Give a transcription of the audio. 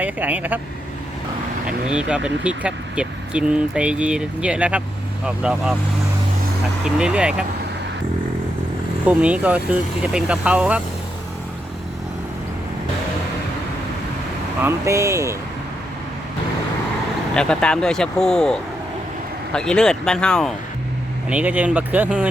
สักอย่างนี้แหละครับ อันนี้ก็เป็นพริกครับ เก็บกินไปเยอะแล้วครับ ออกดอกออก ผักกินเรื่อยๆครับ พุ่มนี้ก็คือจะเป็นกะเพราครับ หอมเป้ แล้วก็ตามด้วยชะพู ผักอีเลือดบ้านเฮา อันนี้ก็จะเป็นบักเขือหืน